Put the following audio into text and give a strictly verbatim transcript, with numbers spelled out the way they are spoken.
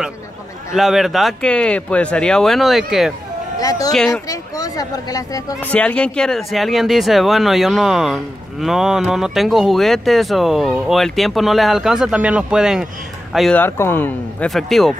La verdad que pues sería bueno de que La todas las tres cosas, porque las tres cosas. Si alguien quiere, si alguien dice, bueno, yo no, no, no, no tengo juguetes o, o el tiempo no les alcanza, también los pueden ayudar con efectivo.